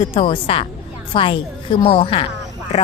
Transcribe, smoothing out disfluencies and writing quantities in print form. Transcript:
โทสะ ไฟคือโมหะ